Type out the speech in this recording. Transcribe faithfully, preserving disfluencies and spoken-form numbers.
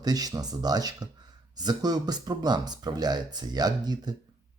Математична задачка, з якою без проблем справляються як діти,